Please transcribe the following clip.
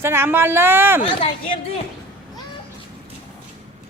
สนามบอลเริ่ม ถ่ายคลิปดิ